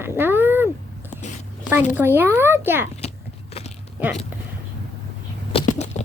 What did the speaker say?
ดนั้น ปั่นก็ยากอ่ะ เนี่ย